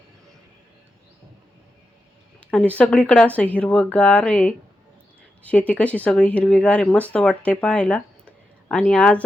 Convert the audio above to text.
आणि सगळीकडं असं हिरवंगार आहे. शेती कशी सगळी हिरवीगार आहे, मस्त वाटते पाहायला. आणि आज.